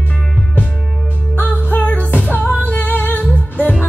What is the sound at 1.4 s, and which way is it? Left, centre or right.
Music, left.